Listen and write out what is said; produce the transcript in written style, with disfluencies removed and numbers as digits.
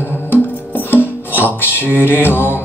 확실히.